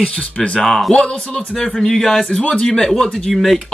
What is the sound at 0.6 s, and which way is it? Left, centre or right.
Speech, centre.